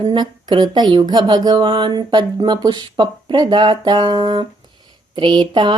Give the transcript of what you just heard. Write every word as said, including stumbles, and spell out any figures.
ಕೃತಯುಗ Bhagwan ಪದ್ಮಪುಷ್ಪಪ್ರದಾತ. Treta.